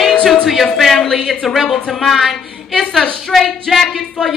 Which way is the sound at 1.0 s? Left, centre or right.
Centre.